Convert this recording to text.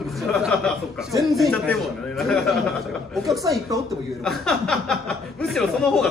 そっか。全然言っちゃってるもんね。お客さんいっぱいおっても言える。むしろその方が。